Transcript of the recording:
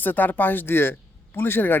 তার পাশ দিয়ে পুলিশের গাড়ি।